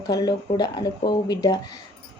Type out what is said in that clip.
కలలో కూడా అనుకోవు బిడ్డ.